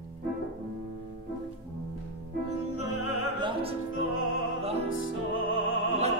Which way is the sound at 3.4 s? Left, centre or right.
Right.